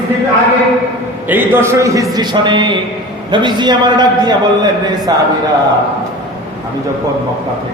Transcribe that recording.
আগে এই 10ই হিজরি সনে নবীজি আমার ডাক দিয়া বললেন, রে সাহাবীরা, আমি যখন মক্কা থেকে